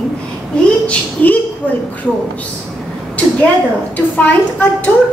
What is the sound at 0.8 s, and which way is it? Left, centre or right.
Speech, centre.